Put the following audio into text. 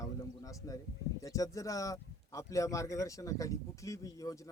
अवलंबून असणार आहे. त्याच्यात जर आपल्या मार्गदर्शनाखाली कुठली बी योजना.